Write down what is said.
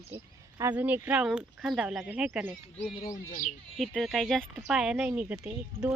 अजून एक राऊंड खांदावं लागेल, आहे का नाही? दोन राऊंड झाले. इथं काही जास्त पाया नाही निघत आहे. एक दोन.